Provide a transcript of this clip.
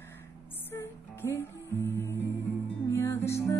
Sevgilim yağışlar.